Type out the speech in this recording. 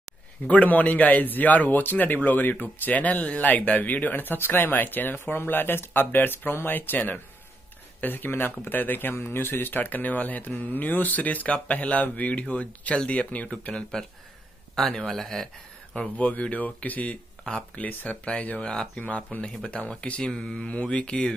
Good morning guys, you are watching the Dblogger YouTube channel. Like the video and subscribe my channel for latest updates from my channel. जैसे कि मैंने आपको बताया था कि हम new series start करने वाले हैं, तो न्यू सीरीज का पहला वीडियो जल्दी अपने यूट्यूब चैनल पर आने वाला है और वो वीडियो किसी आपके लिए सरप्राइज होगा, आपकी मैं आपको नहीं बताऊंगा। किसी मूवी की।